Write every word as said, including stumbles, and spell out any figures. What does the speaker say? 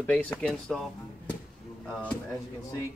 The basic install, um, as you can see.